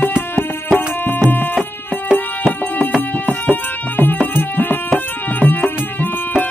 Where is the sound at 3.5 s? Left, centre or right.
Left.